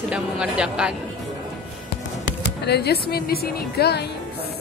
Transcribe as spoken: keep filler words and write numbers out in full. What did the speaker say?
Sedang mengerjakan. Ada Jasmine di sini, guys.